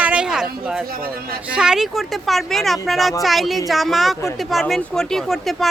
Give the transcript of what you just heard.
2.5 হাত। শাড়ি করতে পারবেন আপনারা, চাইলে জামা করতে পারবেন, কোটি করতে পারবেন।